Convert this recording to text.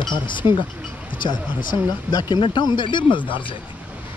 لپاره څنګه، د چا لپاره څنګه. دا کیمډن ټاون دی، ډېر مزدار ځای دی.